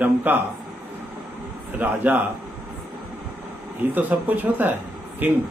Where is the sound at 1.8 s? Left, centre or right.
Right.